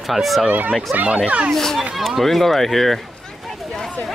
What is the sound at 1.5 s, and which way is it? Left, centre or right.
Speech, centre.